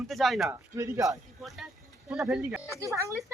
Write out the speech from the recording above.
শুনতে চাই না, তুই এদিকে আয়। ফোনটা ফেললি কেন? তুই ভাঙলিস।